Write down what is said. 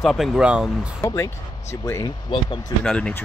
Stomping ground. Don't blink. It's your boy Ink. Welcome to another nature.